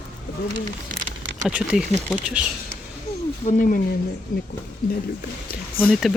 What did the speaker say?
Подобаються. А чого ти їх не хочеш? Вони мене не люблять. Вони тебе.